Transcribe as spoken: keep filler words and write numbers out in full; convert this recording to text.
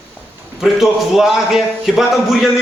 Приток влаги. Хіба там бур'яни?